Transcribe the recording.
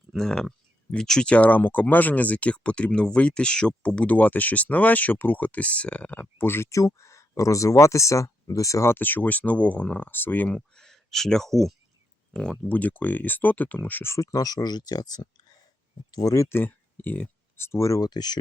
відчуття рамок обмеження, з яких потрібно вийти, щоб побудувати щось нове, щоб рухатись по життю, розвиватися, досягати чогось нового на своєму шляху, от, будь-якої істоти, тому що суть нашого життя — це творити і створювати щось.